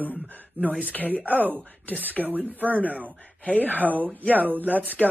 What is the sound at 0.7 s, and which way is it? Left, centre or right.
Speech, right.